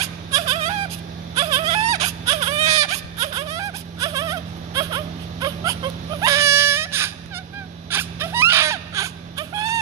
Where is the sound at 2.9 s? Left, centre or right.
Right.